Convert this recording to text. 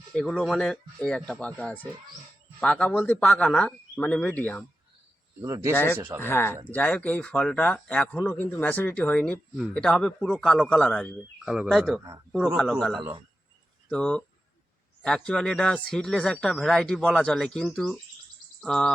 এগুলো মানে এই একটা পাকা আছে, পাকা বলতে পাকা না, মানে মিডিয়াম। এগুলো ডেসেছে সব। হ্যাঁ, যাই হোক, এই ফলটা এখনো কিন্তু ম্যাচুরিটি হয়নি। এটা হবে পুরো কালো কালার আসবে, কালো। তাই তো? হ্যাঁ, পুরো কালো কালার। তো অ্যাকচুয়ালি এটা সিডলেস একটা ভ্যারাইটি বলা চলে, কিন্তু।